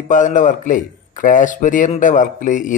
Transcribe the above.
പാതന്റെ വർക്കിലേ crash ബരിയറിന്റെ വർക്കിൽ ഈ